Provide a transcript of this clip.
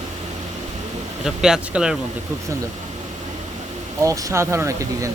এটা প্যাচ কালারের মধ্যে খুব সুন্দর, অসাধারণ একটা ডিজাইন।